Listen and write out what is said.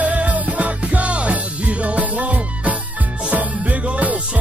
My God, he don't want some big old.